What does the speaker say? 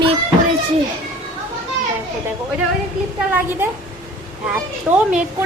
মেঘ করেছে, দেখো দেখো, ওইটা ক্লিপটা লাগিয়ে দে। এত মেঘ।